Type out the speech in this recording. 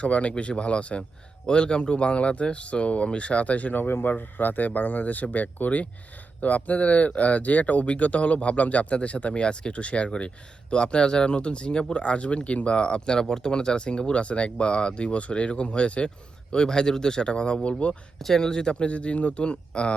সবাই অনেক বেশি ভালো আছেন। Welcome to Bangladesh. So আমি 27শে নভেম্বর রাতে বাংলাদেশে ব্যাক করি। তো আপনাদের যে একটা অভিজ্ঞতা হলো, ভাবলাম যে আপনাদের সাথে আমি আজকে একটু শেয়ার করি। তো আপনারা যারা নতুন সিঙ্গাপুর আসবেন কিংবা আপনারা বর্তমানে যারা সিঙ্গাপুর আছেন 1 বা 2 বছর এরকম হয়েছে, তো ওই ভাইদের উদ্দেশ্যে একটা কথা বলবো। চ্যানেল যদি আপনি যদি নতুন